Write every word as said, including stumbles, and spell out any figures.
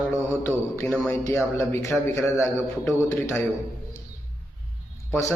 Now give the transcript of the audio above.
होतो तिनं माहिती आपला बिखरा बिखरा जाग फुटो गोत्री थायो. पसंत.